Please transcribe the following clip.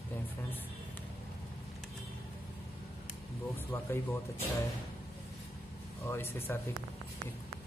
Friends, box वाकई बहुत अच्छा है और इसके साथ एक।